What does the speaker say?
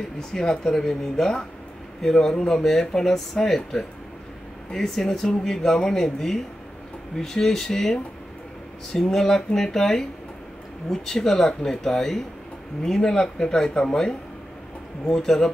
24 වෙනිදා පෙරවරු 9:56ට. ඒ සෙනසුරුගේ ගමනේදී විශේෂයෙන් සිංහ ලග්නයටයි වෘශ්චික ලග්නයටයි මීන ලග්නයටයි තමයි ගෝචර.